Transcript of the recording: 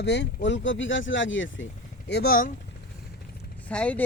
ওলকপি গাছ লাগিয়েছে এবং সাইডে।